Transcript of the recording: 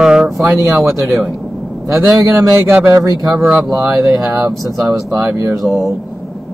Finding out what they're doing. Now they're going to make up every cover-up lie they have since I was 5 years old.